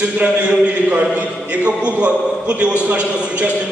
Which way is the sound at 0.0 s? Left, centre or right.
Right.